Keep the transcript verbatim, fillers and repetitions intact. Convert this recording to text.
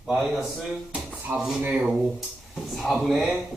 마이너스 사분의 오. 사분의.